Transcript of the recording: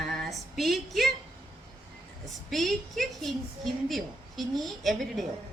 Speak ഹിന്ദിയോ Hindi എവരിഡേയോ.